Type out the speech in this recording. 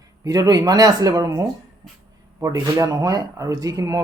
ভিডিঅ'টো ইমানেই আছিলে বাৰু, মোৰ বৰ দীঘলীয়া নহয়। আৰু যিখিনি মই।